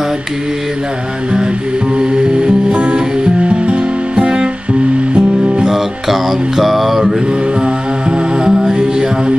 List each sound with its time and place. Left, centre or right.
2.0 s music: right
3.4 s music: right
4.1 s music: right
5.7 s mantra: centre
7.6 s mantra: right